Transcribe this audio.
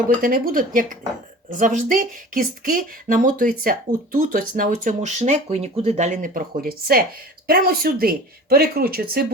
Робити не буду, як завжди, кістки намотуються отут, ось на оцьому шнеку і нікуди далі не проходять. Все, прямо сюди перекручу цибулю.